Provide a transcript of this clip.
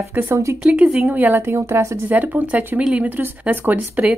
São de cliquezinho e ela tem um traço de 0,7 milímetros nas cores preta.